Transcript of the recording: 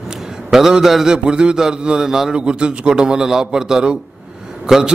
పెదవి దాటితే పృథివీ దాటుతుందనే నానుడు గుర్తుంచుకోవడం వల్ల లాభపడతారు. ఖర్చు.